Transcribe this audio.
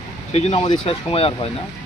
সেই জন্য আমাদের স্যার সময় আর হয় না।